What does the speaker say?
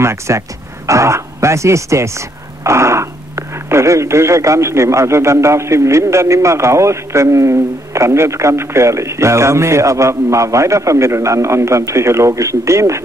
Mal gesagt. Ah. Was ist das? Ah, das ist ja ganz schlimm. Also dann darf sie im Winter nicht mehr raus, denn dann wird's ganz gefährlich. Ich kann Warum nicht? sie aber mal weitervermitteln an unseren psychologischen Dienst.